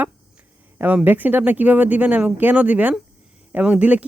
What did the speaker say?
এবং ভ্যাকসিনটা আপনি কীভাবে দিবেন এবং কেন দিবেন এবং দিলে।